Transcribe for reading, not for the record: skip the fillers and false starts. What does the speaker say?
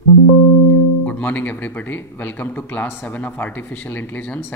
Good morning everybody. Welcome to class 7 of Artificial Intelligence.